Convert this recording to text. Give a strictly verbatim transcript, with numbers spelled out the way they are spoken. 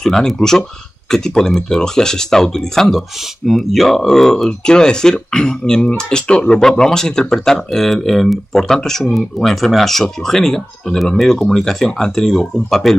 Cuestionar incluso qué tipo de metodología se está utilizando. Yo eh, quiero decir, esto lo vamos a interpretar, eh, en, por tanto es un, una enfermedad sociogénica, donde los medios de comunicación han tenido un papel.